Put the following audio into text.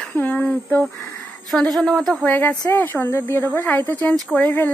তো সন্ধ্যে সন্ধ্যে মতো হয়ে গেছে, সন্ধ্যে দিয়ে দেবো। শাড়ি তো চেঞ্জ করে ফেললাম।